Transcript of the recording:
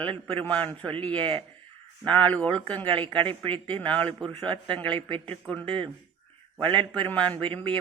வள்ளல் பெருமான் சொல்லிய 4 ஒழுக்கங்களை கடைப்பிடித்து 4 புருஷார்த்தங்களை பெற்றுக்கொண்டு வள்ளல் பெருமான் விரும்பிய.